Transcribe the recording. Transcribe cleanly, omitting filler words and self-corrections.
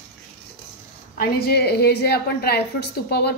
आणि हे जे आपण ड्रायफ्रुट्स तुपावर